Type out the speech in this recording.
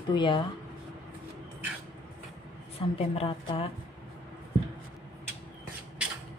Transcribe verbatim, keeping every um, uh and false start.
Itu ya, sampai merata.